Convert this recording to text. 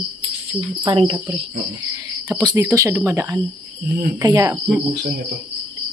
Si parang Kapre. Oo. Tapos dito siya dumadaan. Kaya Lagusan niya to.